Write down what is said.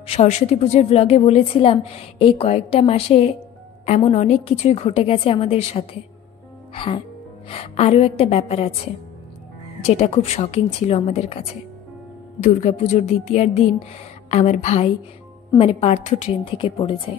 সরস্বতী পুজোর ভ্লগে বলেছিলাম এই কয়েকটা মাসে এমন অনেক কিছুই ঘটে গেছে আমাদের সাথে। হ্যাঁ, আরও একটা ব্যাপার আছে যেটা খুব শকিং ছিল আমাদের কাছে। দুর্গাপুজোর দ্বিতীয়ার দিন আমার ভাই মানে পার্থ ট্রেন থেকে পড়ে যায়।